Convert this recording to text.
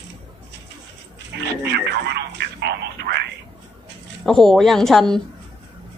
Chip terminal is almost ready. โอ้โห อย่างชัน